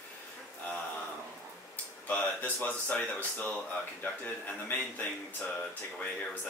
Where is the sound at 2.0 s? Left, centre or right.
Left.